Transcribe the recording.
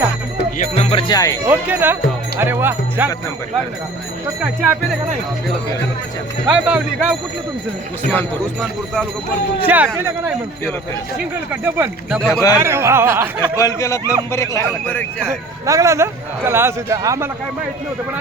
एक नंबरचे आहे. ओके ना? अरे वा, छान. एकच नंबर. लागलं का? कसं काय, चहा पिले का नाही? काय माऊली, गाव कुठलं तुमचं? उस्मानपूर. उस्मानपूर, तालुका परतूर. चहा पिले का नाही मग? सिंगल का डबल? डबल. अरे वा वा. डबल केलं, नंबर एक लागला. लागला ना? चला, असू द्या. आम्हाला काय माहित नव्हतं पण.